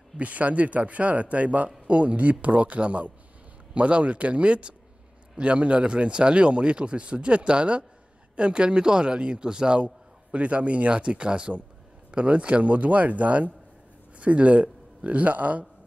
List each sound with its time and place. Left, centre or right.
0.2 s a man's voice: right